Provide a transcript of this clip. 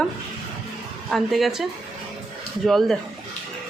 আনতে গেছে। জল দেখো।